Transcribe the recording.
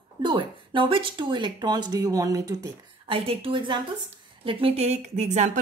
Do it. Now, which two electrons do you want me to take? I'll take two examples. Let me take the example.